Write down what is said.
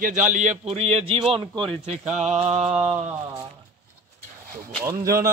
জ্বালিয়ে পুড়িয়ে জীবন করেছে তবু অঞ্জনা।